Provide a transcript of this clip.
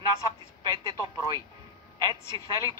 Από τις 5 το πρωί. Έτσι θέλει.